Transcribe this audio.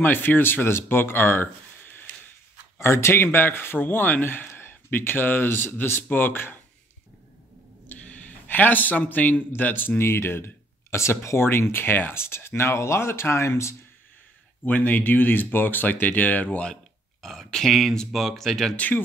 My fears for this book are taken back, for one, because this book has something that's needed, a supporting cast. Now, a lot of the times when they do these books, like they did, Kane's book, they've done two.